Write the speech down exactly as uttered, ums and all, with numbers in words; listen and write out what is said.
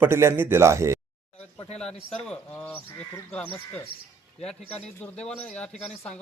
पटेल यांनी दिला आहे. जावेद पटेल आणि सर्व अ, एकरूप ग्रामस्थ या ठिकाणी दुर्दैवानं या ठिकाणी सांग.